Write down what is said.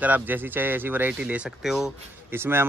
आप जैसी चाहे ऐसी वैरायटी ले सकते हो। इसमें हम।